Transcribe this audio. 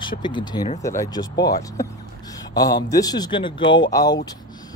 Shipping container that I just bought. This is going to go out.